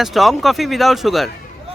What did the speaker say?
Strong coffee without sugar.